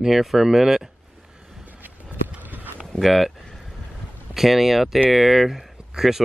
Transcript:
Here for a minute. Got Kenny out there, Chris.